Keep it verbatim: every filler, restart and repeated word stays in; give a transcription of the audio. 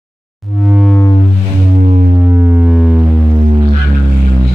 (no speech)